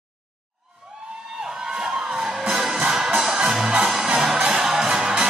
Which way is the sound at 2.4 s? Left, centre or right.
Centre.